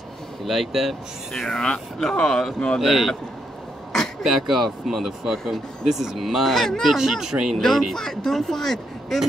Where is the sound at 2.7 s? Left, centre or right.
Centre.